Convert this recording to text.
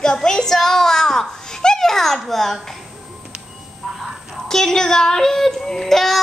Go, please so well. It's hard work. Kindergarten. No.